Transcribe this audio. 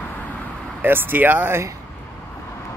STI.